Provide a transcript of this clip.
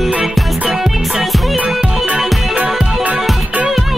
it faster, makes us stronger more than ever. Hour after hour.